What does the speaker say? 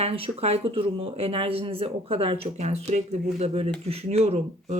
Yani şu kaygı durumu enerjinizi o kadar çok, yani sürekli burada böyle düşünüyorum.